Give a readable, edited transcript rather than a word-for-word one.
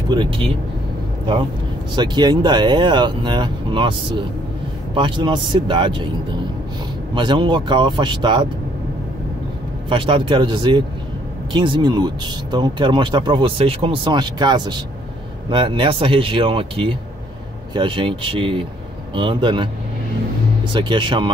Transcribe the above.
Por aqui, tá? Isso aqui ainda é, né, nossa parte da nossa cidade ainda, né? Mas é um local afastado. Afastado quero dizer 15 minutos. Então quero mostrar para vocês como são as casas, né, nessa região aqui que a gente anda, né? Isso aqui é chamado